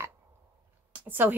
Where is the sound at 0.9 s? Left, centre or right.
Right.